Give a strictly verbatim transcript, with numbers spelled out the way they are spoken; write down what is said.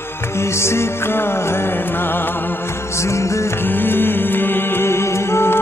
इसी का है नाम जिंदगी।